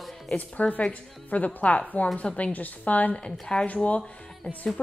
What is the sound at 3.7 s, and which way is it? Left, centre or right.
Speech, left.